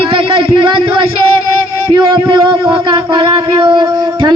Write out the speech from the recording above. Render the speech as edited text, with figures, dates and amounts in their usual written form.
તો કઈ પીવાતું હશે? પીવો પીવો, કોકા કોલા પીવો.